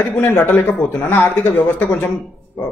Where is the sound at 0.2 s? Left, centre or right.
Left.